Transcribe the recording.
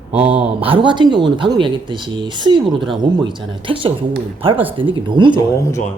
마루 같은 경우는 방금 이야기했듯이 수입으로 들어간 원목 있잖아요. 텍스처가 좋은 거는 밟았을 때 느낌 너무 좋아요. 너무 좋아요.